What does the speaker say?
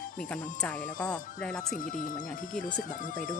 มีกำลังใจแล้วก็ได้รับสิ่งดีๆเหมือนอย่างที่กี้รู้สึกแบบนี้ไปด้วย